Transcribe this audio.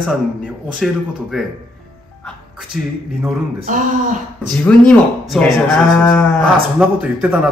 さんに教えることで、口に乗るんですよ。自分にも。そうそうそうそう。ああ、そんなこと言ってたな。